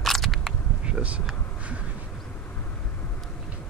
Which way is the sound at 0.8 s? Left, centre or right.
Right.